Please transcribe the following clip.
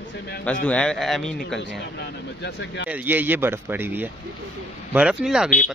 बस धुएं एम ही निकल रहे हैं। ये बर्फ़ पड़ी हुई है, बर्फ़ नहीं लग रही है।